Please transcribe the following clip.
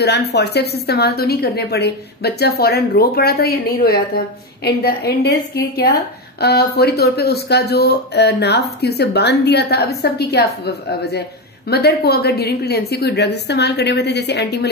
दौरान फॉर्सेप्स इस्तेमाल तो नहीं करने पड़े, बच्चा फौरन रो पड़ा था या नहीं रोया था। And the end is कि क्या फौरी तौर पे उसका जो नाफ थी उसे बांध दिया था। अब इस सब की क्या वजह है? मदर को अगर ड्यूरिंग प्रेगनेंसी कोई ड्रग्स इस्तेमाल करने पड़े थे, जैसे एंटी